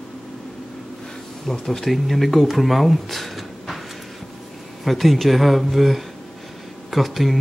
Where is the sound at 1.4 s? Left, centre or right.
Centre.